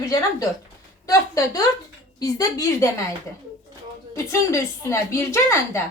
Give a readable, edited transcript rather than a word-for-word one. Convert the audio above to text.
1 gələm 4. 4 də 4 bizdə 1 deməkdir. 3-ün də üstünə 1 gələndə.